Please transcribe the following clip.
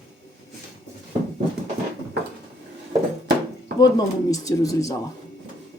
В одному місці розрізала.